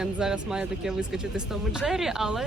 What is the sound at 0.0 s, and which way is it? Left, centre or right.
Speech, centre.